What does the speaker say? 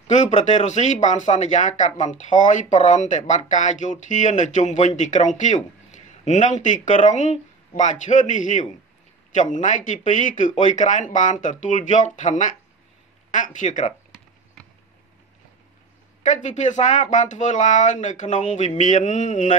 គឺប្រទេសរុស្ស៊ីបានសន្យាកាត់បន្ថយប្រតិបត្តិការយោធានៅជុំវិញទីក្រុងគៀវនិងទីក្រុងបាឈើនីហ៊ីវ។ ចំណែកទី2 គឺអ៊ុយក្រែនបានទទួលយកឋានៈអព្យាក្រឹត។ កិច្ចពិភាក្សាបានធ្វើឡើងនៅក្នុងវិមាននៃ